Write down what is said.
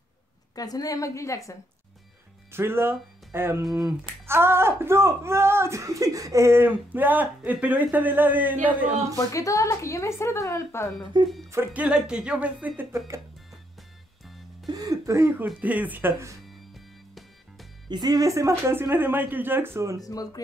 Canciones de Michael Jackson. Thriller. ¡Ah! ¡No! ¡No! Pero esta de la. ¿Por qué todas las que yo me sé le tocan al Pablo? ¿Por qué la que yo me sé te toca? Toda injusticia. Y sí, me sé más canciones de Michael Jackson. Smooth.